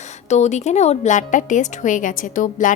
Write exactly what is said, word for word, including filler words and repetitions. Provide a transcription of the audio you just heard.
তো ওদিকে না ওর ব্লাডটা টেস্ট হয়ে গেছে, তো ব্লাড।